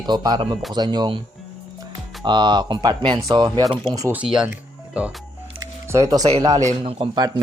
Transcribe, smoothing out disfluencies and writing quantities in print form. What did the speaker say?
Para mabuksan yung compartment. So meron pong susi yan. Ito. So ito sa ilalim ng compartment.